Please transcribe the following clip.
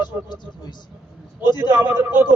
উপস্থিত হয়েছি। অতীতে আমাদের কত।